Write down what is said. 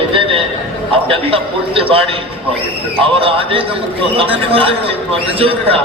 ಇದ್ದೇನೆ. ಆ ಕೆಲಸ ಪೂರ್ತಿ ಮಾಡಿ ಅವರ ಆದೇಶ.